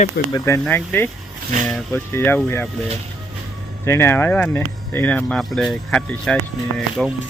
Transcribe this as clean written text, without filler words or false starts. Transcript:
પછી બધા નાખી દઈ ને પછી જવું છે આપણે. ચણા આવ્યા ને ચણામાં આપણે ખાટી છાશ ને ગૌ.